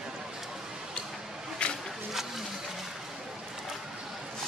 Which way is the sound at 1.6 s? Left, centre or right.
Left.